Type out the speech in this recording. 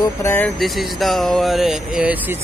Friends, this is the our AC.